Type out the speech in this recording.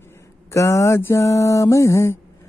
का जाम है।